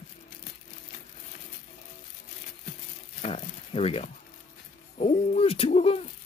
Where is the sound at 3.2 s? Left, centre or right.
Left.